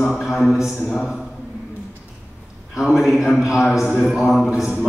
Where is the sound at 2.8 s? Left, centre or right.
Centre.